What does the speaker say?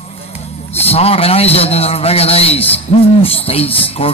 Saare naised, need on väge täis, 16.